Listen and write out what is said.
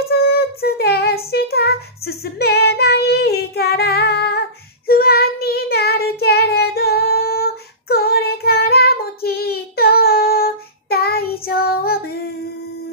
ずつでしか進めないから不安になるけれど、これからもきっと大丈夫。